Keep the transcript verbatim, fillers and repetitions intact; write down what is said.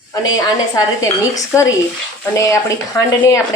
અને આને સારી રીતે મિક્સ કરી અને આપણી ખાંડને આપણે.